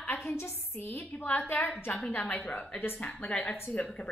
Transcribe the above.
I can just see people out there jumping down my throat. I just can't. Like, I have to.